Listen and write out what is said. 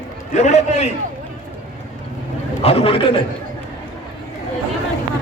എവിടെ പോയി? അത് കൊടുക്കണ്ടേ?